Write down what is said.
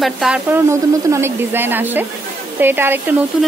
But তারপরেও নতুন নতুন অনেক ডিজাইন আসে। তো এটা আরেকটা নতুন।